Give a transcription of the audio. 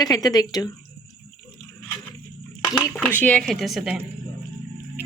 খাইতে দে একটু, কি খুশি হয়ে খাইতেছে দেখেন।